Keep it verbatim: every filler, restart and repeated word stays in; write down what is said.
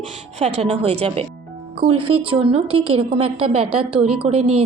ফেটানো হয়ে যাবে। কুলফির জন্য ঠিক এরকম একটা ব্যাটার তৈরি করে নিয়ে।